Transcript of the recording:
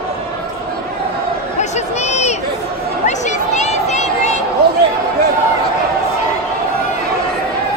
Push his knees. Push his knees, Avery. Hold it. Good.